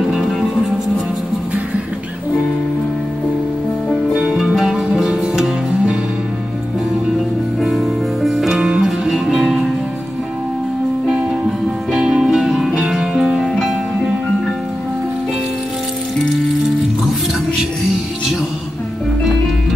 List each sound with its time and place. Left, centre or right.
0.0 s music: centre
4.2 s music: centre
4.6 s music: centre
7.2 s music: centre
11.9 s music: centre
12.2 s music: centre